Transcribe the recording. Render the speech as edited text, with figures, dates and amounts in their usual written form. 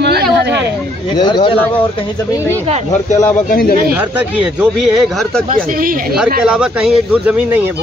ये घर के अलावा और कहीं जमीन नहीं है। घर के अलावा कहीं जमीन घर तक ही है, जो भी है घर तक ही है। घर के अलावा कहीं एक धूर जमीन नहीं है।